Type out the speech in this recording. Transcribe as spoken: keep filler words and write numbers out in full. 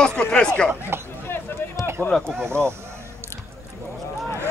Васко Треска. Хвърля кукла, браво.